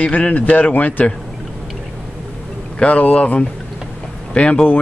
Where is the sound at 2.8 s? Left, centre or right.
Left.